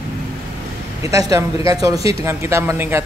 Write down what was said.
Kita sudah memberikan solusi dengan kita meningkatkan.